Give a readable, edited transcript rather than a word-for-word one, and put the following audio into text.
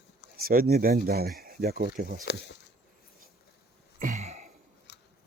Сьогодні день вдалий. Дякувати Господу.